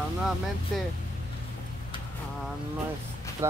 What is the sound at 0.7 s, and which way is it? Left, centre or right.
Speech, centre.